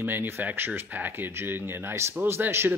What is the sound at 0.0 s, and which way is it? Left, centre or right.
Speech, right.